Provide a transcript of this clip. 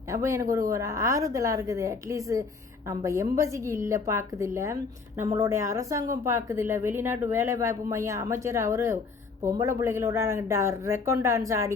அப்போ எனக்கு ஒரு ஒரு ஆறுதலாக இருக்குது. அட்லீஸ்ட் நம்ம எம்பசிக்கு இல்லை பார்க்குது இல்லை, நம்மளுடைய அரசாங்கம் பார்க்குது இல்லை, வெளிநாட்டு வேலைவாய்ப்பு மையம் அமைச்சர் அவர் பொம்பளை பிள்ளைகளோட ரெக்கார்ட் டான்ஸ் ஆடி.